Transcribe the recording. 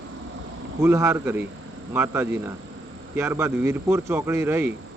ફૂલહાર કરી માતાજીના. ત્યારબાદ વીરપુર ચોકડી રહી.